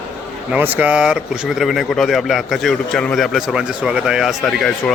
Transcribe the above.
नमस्कार, कृषी मित्र विनय कोटावदे आपल्या हक्काच्या यूट्यूब चॅनलमध्ये आपल्या सर्वांचे स्वागत आहे. आज तारीख आहे 16.